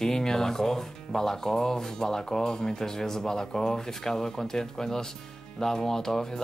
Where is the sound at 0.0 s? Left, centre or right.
Centre.